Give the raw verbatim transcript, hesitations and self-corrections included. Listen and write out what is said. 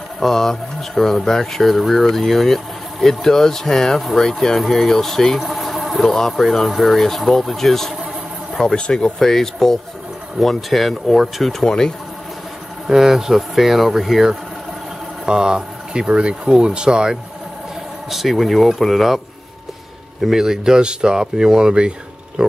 Uh, let's go around the back, show you the rear of the unit. It does have, right down here you'll see, it'll operate on various voltages, probably single phase, both one ten or two twenty. Uh, there's a fan over here. Uh, keep everything cool inside. You see when you open it up, it immediately does stop, and you want to be, don't